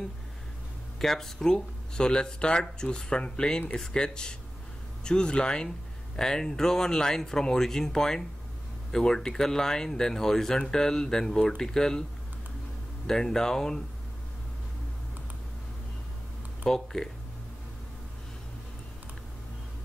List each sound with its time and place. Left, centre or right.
0.9 s speech: centre
13.0 s speech: centre
16.6 s speech: centre